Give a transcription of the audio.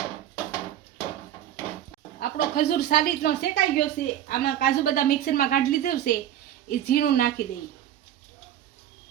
આપણો ખજૂર સારી રીતનો શેકાઈ ગયો છે. આમાં કાજુ બધા મિક્સરમાં કાઢી લીધું છે, એ ઝીણું નાખી દઈએ.